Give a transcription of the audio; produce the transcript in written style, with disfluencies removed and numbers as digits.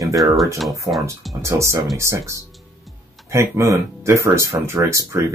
In their original forms until 76. Pink Moon differs from Drake's previous